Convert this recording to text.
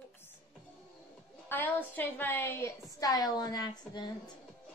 Oops. I almost changed my style on accident.